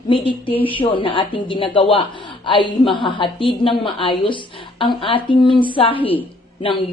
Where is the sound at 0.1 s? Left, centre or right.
Centre.